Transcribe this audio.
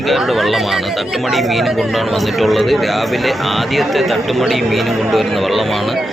വള്ളമാണ്. തട്ടുമടി മീനും കൊണ്ടാണ് വന്നിട്ടുള്ളത്. രാവിലെ ആദ്യത്തെ തട്ടുമടി മീനും കൊണ്ടുവരുന്ന വള്ളമാണ്.